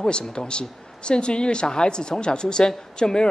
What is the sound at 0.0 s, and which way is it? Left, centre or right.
Speech, left.